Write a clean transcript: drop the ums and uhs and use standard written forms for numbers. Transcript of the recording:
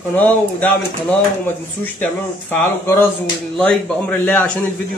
القناة ودعم القناة، وما تنسوش تعملوا تفعلوا الجرس وال like بأمر الله عشان الفيديو.